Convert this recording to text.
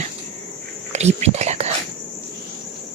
Creepy talaga.